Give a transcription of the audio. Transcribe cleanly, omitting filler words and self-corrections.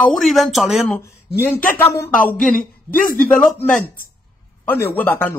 Ọwụrụ ibe m chọrọ ịnụ nye nke ka m mkpa gịnị? This development ọ na-ewebata.